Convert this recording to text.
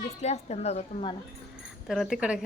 दिसले असते बघा तुम्हाला. तर तिकडे.